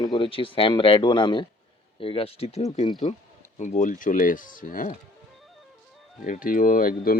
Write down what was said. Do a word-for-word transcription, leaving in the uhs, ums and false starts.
করেছি স্যাম র্যাডো নামে, এই গাছটিতেও কিন্তু বোল চলে এসছে। হ্যাঁ, এটিও একদম।